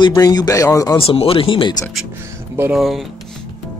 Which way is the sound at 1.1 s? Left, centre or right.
Left.